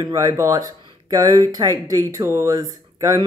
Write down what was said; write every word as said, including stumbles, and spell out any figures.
Robot. Go take detours. Go.